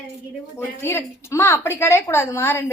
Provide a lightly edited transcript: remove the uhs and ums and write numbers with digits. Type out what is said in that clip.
ஒரு கீரை அம்மா அப்படி கிடையக்கூடாதுமா. ரெண்டு.